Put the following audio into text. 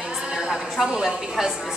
Things that they're having trouble with because of the